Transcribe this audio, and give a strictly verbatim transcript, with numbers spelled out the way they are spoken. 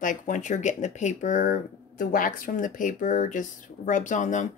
Like once you're getting the paper, the wax from the paper just rubs on them.